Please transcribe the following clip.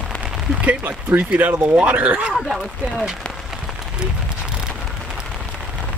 He came like 3 feet out of the water. Yeah, that was good.